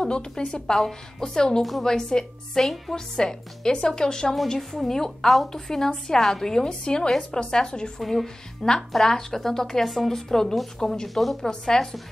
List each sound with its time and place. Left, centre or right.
0.0 s a woman's voice: left
1.6 s a woman's voice: centre
1.9 s a woman's voice: centre
2.6 s a woman's voice: centre
3.2 s a woman's voice: centre
8.0 s a woman's voice: centre
11.4 s a woman's voice: centre